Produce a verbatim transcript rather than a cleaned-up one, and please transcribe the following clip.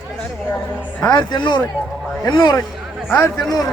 ആയിരത്തി എണ്ണൂറ്, എണ്ണൂറ്, ആയിരത്തി എണ്ണൂറ്.